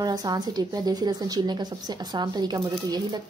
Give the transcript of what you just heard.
और आसान से टिप है, देसी लहसुन छीलने का सबसे आसान तरीका मुझे तो यही लगता।